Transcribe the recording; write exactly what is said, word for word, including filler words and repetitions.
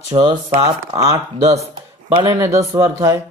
છ, સાત, આઠ, દસ, પણ એને દસ વાર થાય.